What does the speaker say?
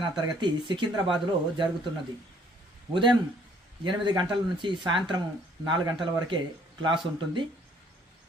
తరగతి సికింద్రాబాద్లో జరుగుతున్నది. ఉదయం 8 గంటల నుంచి సాయంత్రం 4 గంటల వరకే క్లాస్ ఉంటుంది.